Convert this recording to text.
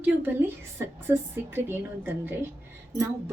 ಯೂಟ್ಯೂಬಲ್ಲಿ success secret ಏನು ಅಂತಂದರೆ, ನಾವು.